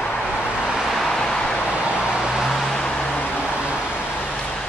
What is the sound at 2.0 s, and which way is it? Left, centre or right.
Vehicle, centre.